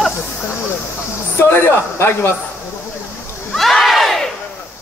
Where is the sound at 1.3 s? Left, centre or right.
Left.